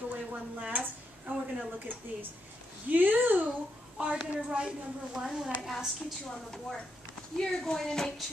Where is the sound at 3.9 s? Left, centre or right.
Centre.